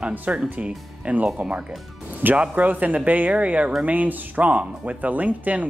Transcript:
Uncertainty in local market. Job growth in the Bay Area remains strong, with the LinkedIn.